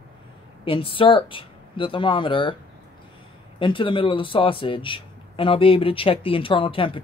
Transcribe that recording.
Insert the thermometer into the middle of the sausage, and I'll be able to check the internal temperature.